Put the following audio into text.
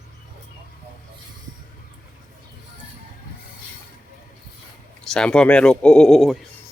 สามพ่อแม่ลูก โอ้ โอ้ โอ้ โอ้ย